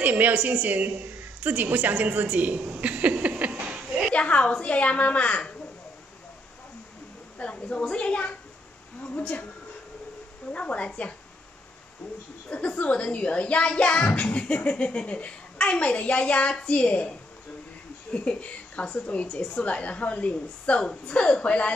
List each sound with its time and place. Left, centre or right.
0.0 s a woman's voice: right
4.1 s a woman's voice: left
7.3 s a woman's voice: left
10.5 s a woman's voice: left
12.4 s speech: left
18.1 s speech: left